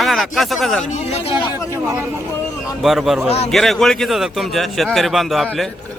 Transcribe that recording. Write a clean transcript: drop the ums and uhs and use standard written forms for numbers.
सांगा ना, कसं कसं झालं? बरं बरं बरं गिराईक ओळखीच होतं का तुमच्या शेतकरी बांधव आपले?